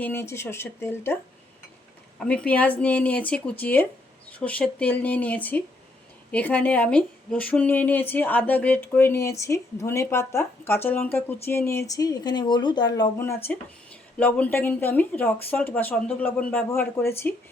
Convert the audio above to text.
নিয়ে নিয়েছি সর্ষের তেলটা। আমি পেঁয়াজ নিয়ে নিয়েছি কুচিয়ে, সর্ষের তেল নিয়ে নিয়েছি। এখানে আমি রসুন নিয়ে নিয়েছি, আদা গ্রেট করে নিয়েছি, ধনে পাতা, কাঁচা লঙ্কা কুচিয়ে নিয়েছি। এখানে হলুদ আর লবণ আছে। লবণটা কিন্তু আমি রক সল্ট বা সন্দক লবণ ব্যবহার করেছি।